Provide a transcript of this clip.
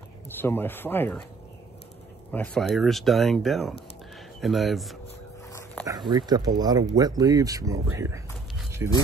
So my fire is dying down, and I've raked up a lot of wet leaves from over here. See these?